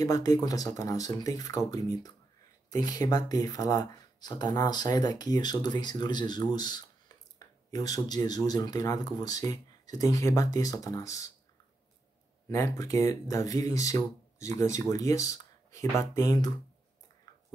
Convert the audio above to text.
Rebater contra Satanás, você não tem que ficar oprimido. Tem que rebater, falar: Satanás, saia daqui, eu sou do vencedor Jesus. Eu sou de Jesus, eu não tenho nada com você. Você tem que rebater Satanás, né? Porque Davi venceu o gigante Golias rebatendo.